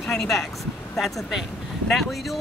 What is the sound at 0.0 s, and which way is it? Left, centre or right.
Speech, centre.